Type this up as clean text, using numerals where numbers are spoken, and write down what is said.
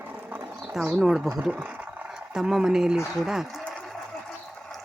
ತಾವು ನೋಡಬಹುದು. ತಮ್ಮ ಮನೆಯಲ್ಲಿ ಕೂಡ.